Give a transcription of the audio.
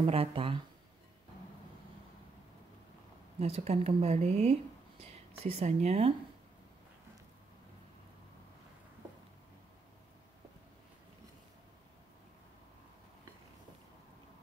Merata. Masukkan kembali sisanya.